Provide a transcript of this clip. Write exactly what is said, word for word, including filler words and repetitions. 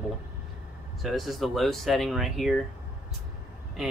So this is the low setting right here.